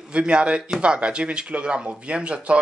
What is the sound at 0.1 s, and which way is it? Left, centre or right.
Speech, right.